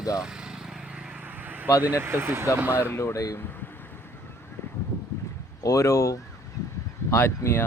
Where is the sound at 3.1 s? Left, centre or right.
Left.